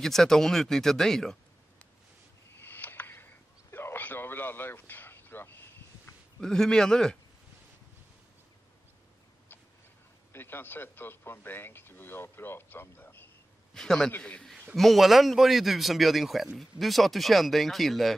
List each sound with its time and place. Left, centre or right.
0.0 s a man's voice: centre
2.5 s a sound: left
6.4 s a man's voice: centre
10.3 s speech: left
13.7 s a man's voice: centre
14.8 s a man's voice: centre